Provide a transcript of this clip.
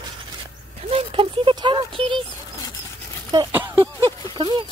Come in, come see the tunnel, cuties. Come here.